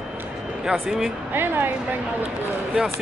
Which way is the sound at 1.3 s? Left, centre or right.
Right.